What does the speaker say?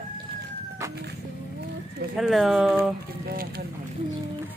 Hello.